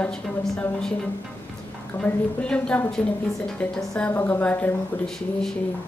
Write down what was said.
Cikin wani sabon shiri. Kamar dai kullum, ta ku ce Nafisat da ta saba gabatar muku da shirye-shirye.